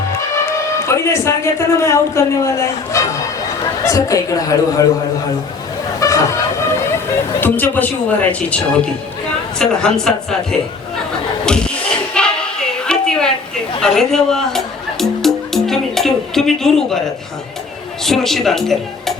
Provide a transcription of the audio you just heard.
पहिले सांगितलं ना, मैं आउट करने वाला है. सर, इकडं हळू हळू हळू हळू. हा, तुमच्यापाशी उभा राहायची इच्छा होती. चला, हम साथ साथ है. भीती वाटते. अरे देवा, तुम्ही दूर उभा राहत. हा, सुरक्षित अंतर.